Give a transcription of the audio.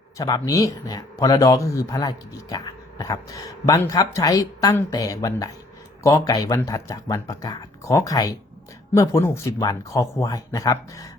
ฉบับนี้เนี่ยพรดก็คือพระราชกฤษฎีกานะครับ บังคับใช้ตั้งแต่วันใดกอไก่วันถัดจากวันประกาศ ขอไข่ เมื่อพ้น 60 วันคอควายนะครับ